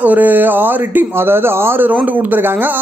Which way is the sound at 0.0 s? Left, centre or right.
Right.